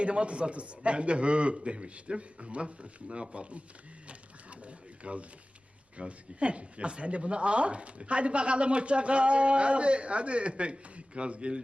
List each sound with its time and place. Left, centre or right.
0.0 s speech: right
4.0 s printer: right
6.0 s speech: right